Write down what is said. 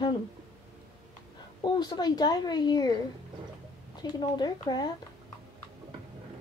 Found him. Oh, somebody died right here. Taking all their crap.